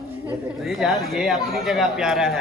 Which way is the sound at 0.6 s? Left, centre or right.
Centre.